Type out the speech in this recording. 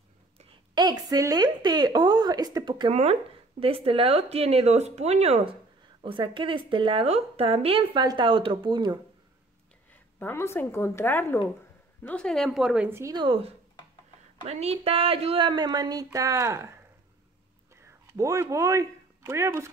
¡Excelente! ¡Oh, este Pokémon de este lado tiene dos puños! O sea que de este lado también falta otro puño. Vamos a encontrarlo. No se den por vencidos. Manita, ayúdame, manita. Voy, voy. Voy a buscar.